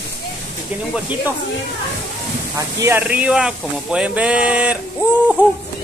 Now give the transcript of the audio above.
Y tiene un huequito. Aquí arriba, como pueden ver.